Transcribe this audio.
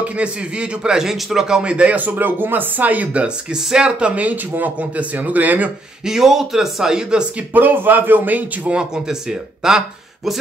Aqui nesse vídeo pra gente trocar uma ideia sobre algumas saídas que certamente vão acontecer no Grêmio e outras saídas que provavelmente vão acontecer, tá? Você